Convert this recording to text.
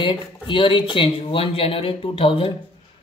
Date, year is change, 1 January 2000.